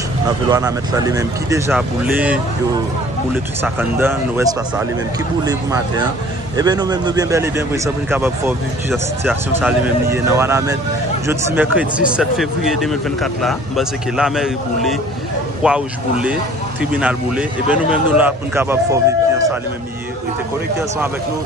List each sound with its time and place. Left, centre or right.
0.5 s speech: centre
3.6 s speech: centre